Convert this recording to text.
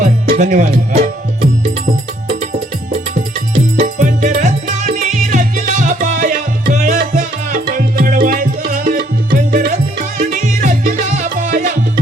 धन्यवाद. पंचरत्नानी रचला पाया, कळस आपण चढवायचा. पंचरत्नानी रचला पाया.